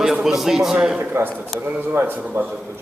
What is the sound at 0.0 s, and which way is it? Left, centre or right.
Speech, centre.